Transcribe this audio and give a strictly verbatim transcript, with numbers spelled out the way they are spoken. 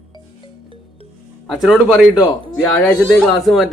അച്ഛനോട് പറയട്ടോ, വ്യാഴാഴ്ചത്തെ ക്ലാസ് മാറ്റാൻ.